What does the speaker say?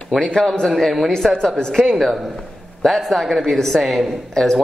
When he comes and when he sets up his kingdom, that's not going to be the same as